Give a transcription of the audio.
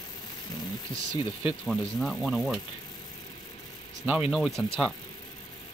You can see the fifth one does not want to work. So now we know it's on top.